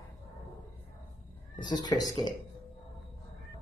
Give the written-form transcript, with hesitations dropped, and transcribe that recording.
This is Triscuit.